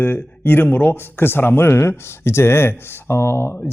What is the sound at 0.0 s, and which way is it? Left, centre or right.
A man's voice, left.